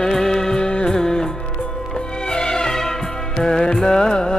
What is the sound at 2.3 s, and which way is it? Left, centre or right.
Music, left.